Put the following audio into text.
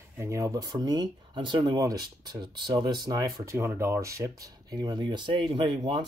And, you know, but for me, I'm certainly willing to sell this knife for $200 shipped anywhere in the USA. Anybody wants.